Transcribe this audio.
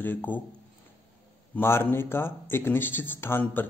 को मारने का, एक निश्चित स्थान पर।